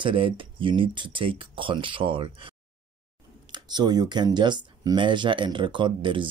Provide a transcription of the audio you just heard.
After that, you need to take control. So you can just measure and record the